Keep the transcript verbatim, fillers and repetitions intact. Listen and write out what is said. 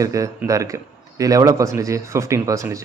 இருக்குது? இந்த இருக்குது. இதில் எவ்வளோ percentage? Fifteen percentage.